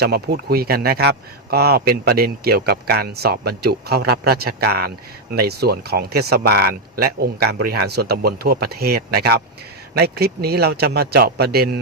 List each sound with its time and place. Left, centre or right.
0.0 s a man's voice: right